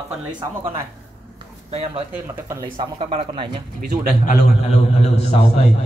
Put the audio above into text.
Phần lấy sóng của con này, đây em nói thêm là cái phần lấy sóng của các bác là con này nhé. Ví dụ đây, alo alo alo 6 7.